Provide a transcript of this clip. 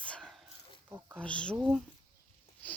Покажу.